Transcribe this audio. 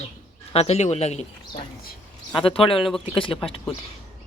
आता लेवल लागली पाण्याची. आता थोड्या वेळाने बघते कसले फास्ट पोहते.